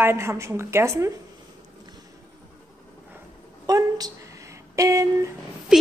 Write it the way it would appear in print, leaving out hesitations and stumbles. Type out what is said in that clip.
Beiden haben schon gegessen. Und in